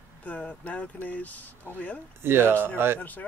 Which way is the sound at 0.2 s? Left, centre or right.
Left.